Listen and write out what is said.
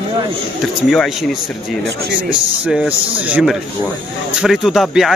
320 i sserdin. S jemret, wah. Tefritu ḍabiɛa.